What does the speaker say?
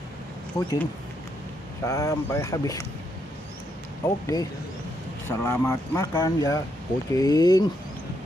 Kucing sampai habis. Oke, selamat makan ya kucing.